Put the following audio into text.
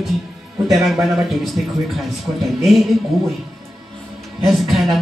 Kudala kubana ama domestic workers, kodwa le enguwe yazikhala.